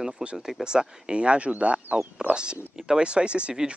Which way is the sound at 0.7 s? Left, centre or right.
Right.